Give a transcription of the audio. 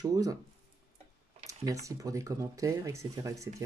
Choses. Merci pour des commentaires, etc., etc.